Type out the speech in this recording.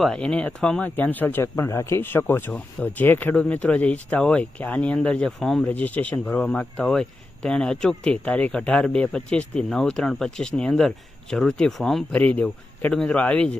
એને અથવામાં cancel check પણ રાખી શકો છો. તો જે ખેડૂત મિત્રો જે ઈચ્છતા હોય કે આની અંદર જે ફોર્મ રજિસ્ટ્રેશન ભરવા માગતા હોય, તો એણે અચૂકથી તારીખ 18/2/25થી 9/3/25ની અંદર જરૂરથી ફોર્મ ભરી દેવું. ખેડૂત મિત્રો, આવી જ.